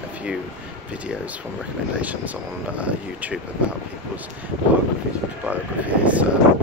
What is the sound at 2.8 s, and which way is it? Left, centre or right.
Speech, centre.